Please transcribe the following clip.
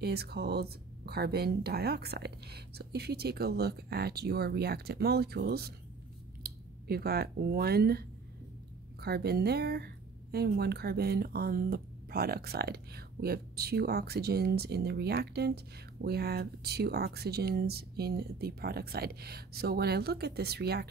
Is called carbon dioxide. So if you take a look at your reactant molecules, we've got one carbon there and one carbon on the product side. We have two oxygens in the reactant, we have two oxygens in the product side. So when I look at this reaction,